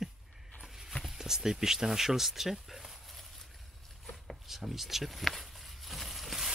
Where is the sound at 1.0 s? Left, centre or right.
Centre.